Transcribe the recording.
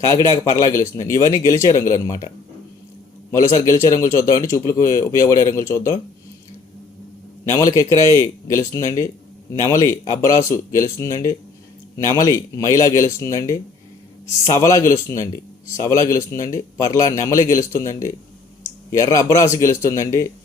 కాకిడాక పర్లా గెలుస్తుందండి. ఇవన్నీ గెలిచే రంగులు అనమాట. మరోసారి గెలిచే రంగులు చూద్దామండి. చూపులకు ఉపయోగపడే రంగులు చూద్దాం. నెమలి కెక్కిరాయి గెలుస్తుందండి. నెమలి అబ్రాసు గెలుస్తుందండి. నెమలి మైలా గెలుస్తుందండి. సవలా గెలుస్తుందండి. సవలా గెలుస్తుందండి. పర్లా నెమలి గెలుస్తుందండి. ఎర్ర అబ్రాసు గెలుస్తుందండి.